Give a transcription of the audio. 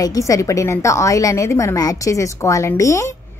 సరిపడినంత ఆయిల్ అనేది మనం యాడ్ చేసేసుకోవాలండి.